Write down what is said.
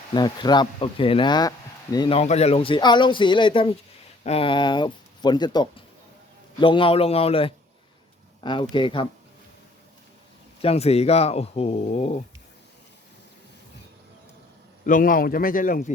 นะครับ โอเคนะ นี่น้องก็จะลงสีอ้าวลงสีเลยถ้า ฝนจะตก ลงเงาลงเงาเลย โอเคครับ ช่างสีก็โอ้โห ลงเงาจะไม่ใช่ลงสี